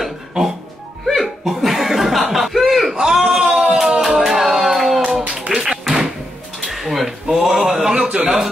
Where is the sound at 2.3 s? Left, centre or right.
Centre.